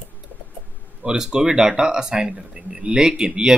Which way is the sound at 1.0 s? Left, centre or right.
Centre.